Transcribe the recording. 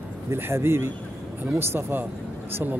بالحبيب المصطفى صلى.